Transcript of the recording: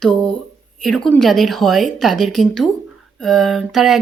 তো এরকম যাদের হয় তাদের কিন্তু তারা।